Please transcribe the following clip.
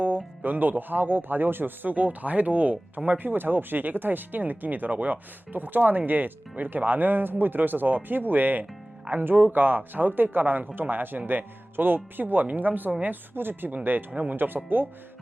면도도 하고 바디워시도 쓰고 다 해도 정말 피부에 자극 없이 깨끗하게 씻기는 느낌이더라고요. 또 걱정하는 게 이렇게 많은 성분이 들어있어서 피부에 안 좋을까, 자극될까라는 걱정 많이 하시는데 저도 피부와 민감성의 수부지 피부인데 전혀 문제 없었고,